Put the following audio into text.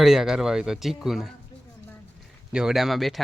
ઘડિયા કરવા હોય તો ચીકુના. જો વડામાં બેઠા.